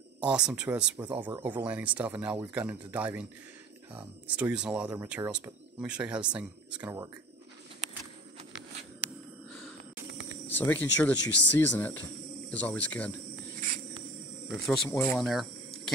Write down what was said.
Awesome to us with all of our overlanding stuff, and now we've gotten into diving. Still using a lot of their materials, but let me show you how this thing is going to work. So making sure that you season it is always good. We're going to throw some oil on there.